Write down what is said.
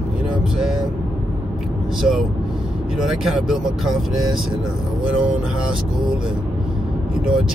You know what I'm saying? So, you know, that kind of built my confidence, and I went on to high school and, you know,